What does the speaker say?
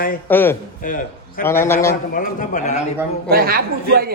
เออ เออ เอานั่งนั่งนั่ง หมอลำธรรมดานี่ ไปหาผู้ช่วย